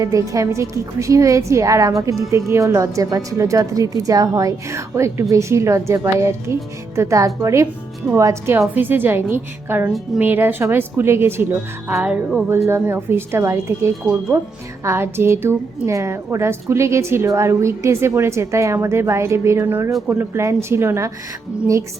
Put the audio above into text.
দেখে আমি যে কী খুশি হয়েছি। আর আমাকে দিতে গিয়েও লজ্জা পাচ্ছিলো, যথারীতি যা হয়, ও একটু বেশি লজ্জা পায় আর কি। তো তারপরে ও আজকে অফিসে যায়নি, কারণ মেয়েরা সবাই স্কুলে গেছিলো, আর ও বললো আমি অফিসটা বাড়ি থেকেই করব। আর যেহেতু ওরা স্কুলে গেছিলো আর উইকডেজে পড়েছে, তাই আমাদের বাইরে বেরোনোরও কোনো প্ল্যান ছিল না। নেক্সট।